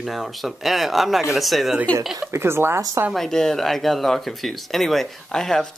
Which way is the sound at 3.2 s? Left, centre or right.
Centre.